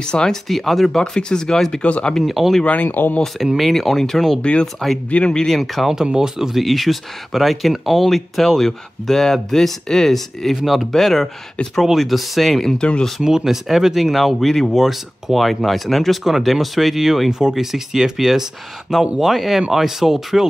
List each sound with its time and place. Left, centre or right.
0.0 s speech: left
0.3 s speech: centre
0.9 s speech: centre
1.8 s speech: left
2.2 s speech: centre
2.6 s speech: left
2.9 s speech: left
3.5 s speech: centre
4.4 s speech: left
5.3 s speech: centre
6.1 s speech: centre
12.6 s speech: left
13.2 s speech: centre